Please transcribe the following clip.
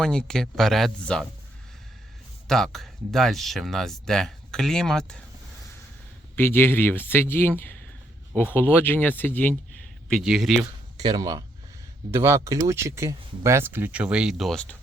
Перед, зад. Так, далі в нас йде клімат, підігрів сидінь, охолодження сидінь, підігрів керма. Два ключики, безключовий доступ.